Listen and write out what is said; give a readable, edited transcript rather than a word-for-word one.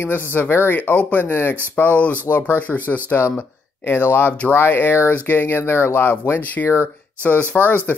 This is a very open and exposed low pressure system, and a lot of dry air is getting in there, a lot of wind shear. So as far as the